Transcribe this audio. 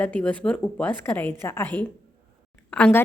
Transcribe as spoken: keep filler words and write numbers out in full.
दिवसभर उपवास करायचा आहे. अंगार.